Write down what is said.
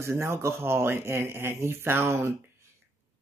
And alcohol, and he found